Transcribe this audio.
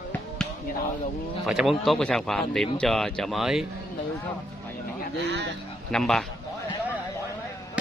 Và chấp bóng tốt của Sang Phạm, điểm cho Chợ Mới 5-3.